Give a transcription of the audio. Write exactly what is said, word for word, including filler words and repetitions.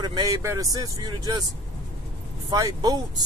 Have made better sense for you to just fight Boots.